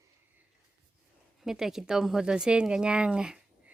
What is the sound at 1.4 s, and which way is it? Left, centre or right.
Speech, centre.